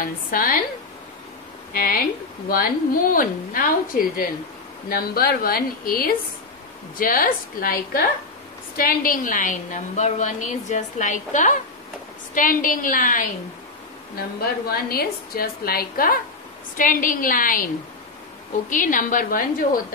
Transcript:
One sun and one moon. Now children, number 1 is just like a standing line. Number 1 is just like a standing line. Number 1 is just like a standing line. Okay, number 1 जो होता